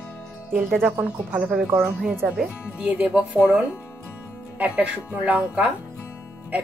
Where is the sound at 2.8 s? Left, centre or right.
Right.